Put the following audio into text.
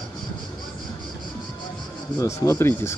Да, смотрите,